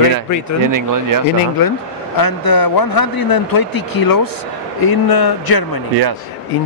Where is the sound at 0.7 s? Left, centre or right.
Right.